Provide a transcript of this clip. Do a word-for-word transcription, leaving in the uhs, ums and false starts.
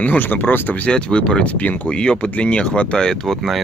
Нужно просто взять, выпороть спинку. Ее по длине хватает вот на